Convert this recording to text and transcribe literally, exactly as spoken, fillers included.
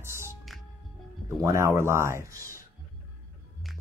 The one hour lives.